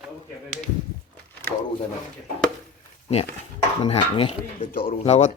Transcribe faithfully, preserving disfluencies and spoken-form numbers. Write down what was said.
เจาะรูใช่ไหม เนี่ย มันหักไง เดี๋ยวเจาะรู เราก็